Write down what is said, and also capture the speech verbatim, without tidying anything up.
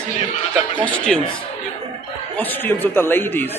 The costumes, costumes of the ladies.